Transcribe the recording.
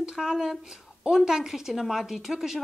Zentrale. Und dann kriegt ihr nochmal die türkische